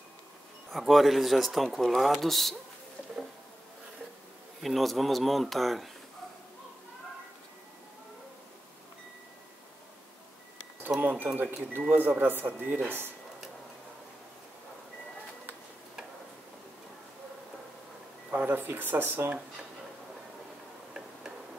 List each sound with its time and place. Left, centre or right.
0.7 s speech: centre
4.6 s speech: centre
11.0 s a sound: right
11.9 s speech: right
18.3 s speech: right